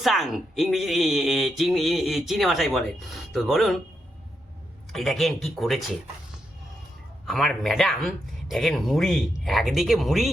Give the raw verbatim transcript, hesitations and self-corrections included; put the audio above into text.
সাং ইংরেজি চীনা ভাষায় বলে। তো বলুন, এই দেখেন কি করেছে আমার ম্যাডাম। দেখেন মুড়ি, একদিকে মুড়ি।